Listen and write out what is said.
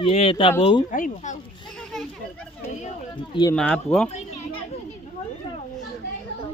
ଇଏ ତା ବୋଉ, ଇଏ ମା ପୁଅ।